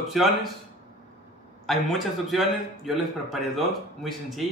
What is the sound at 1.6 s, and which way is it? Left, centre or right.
A man's voice, centre.